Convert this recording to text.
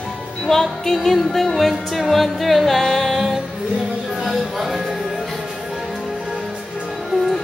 Walking in the winter wonderland.